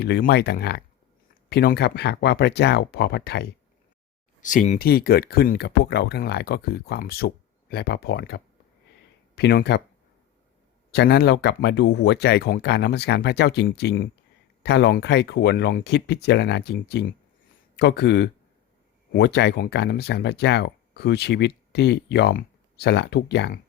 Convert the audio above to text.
หรือไม่ต่างหาก พี่น้องครับหากว่าพระเจ้าพอพระทัย สิ่งที่เกิดขึ้นกับพวกเราทั้งหลายก็คือความสุขและพระพรครับ พี่น้องครับ ฉะนั้นเรากลับมาดูหัวใจของการนมัสการพระเจ้าจริงๆ ถ้าลองใคร่ครวญลองคิดพิจารณาจริงๆ ก็คือ หัวใจของการนมัสการพระเจ้าคือชีวิตที่ยอมสละทุกอย่าง